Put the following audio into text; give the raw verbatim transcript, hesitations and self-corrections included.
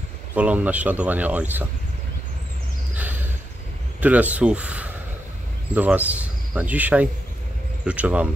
Wolą naśladowania Ojca. Tyle słów do Was na dzisiaj. Życzę Wam